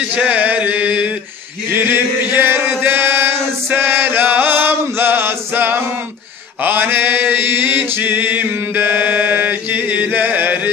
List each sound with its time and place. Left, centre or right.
0.1 s a sound: right
1.7 s male singing: right
6.6 s mantra: right